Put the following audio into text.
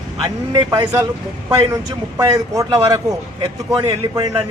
అన్ని పైసలు 30 నుంచి 35 కోట్ల వరకు ఎత్తుకొని వెళ్ళిపోయిండని.